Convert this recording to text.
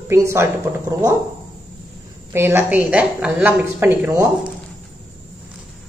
Pink salt போட்டுக்கிடுவோம். இப்போ எல்லாத்தையும் இதை நல்லா மிக்ஸ் பண்ணிக்கிடுவோம்.